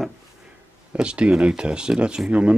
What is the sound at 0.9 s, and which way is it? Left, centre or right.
Speech, right.